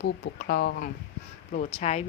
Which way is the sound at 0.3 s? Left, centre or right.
Left.